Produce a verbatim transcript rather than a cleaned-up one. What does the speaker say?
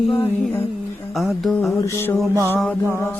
এক আদর্শ মাদ্রাসা।